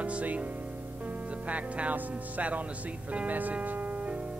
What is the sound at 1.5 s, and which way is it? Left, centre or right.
Speech, right.